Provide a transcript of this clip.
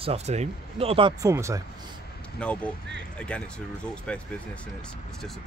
This afternoon. Not a bad performance though. No, but again, it's a results-based business, and it's just a